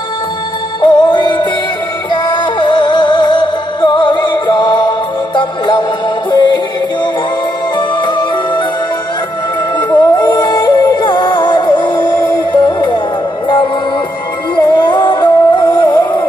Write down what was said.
Ôi tiếng ca gói tròn tấm lòng thủy chung. Vui ấy ra đi tuôn ngàn năm lẻ đôi.